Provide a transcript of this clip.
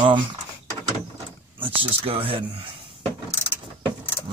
Let's just go ahead and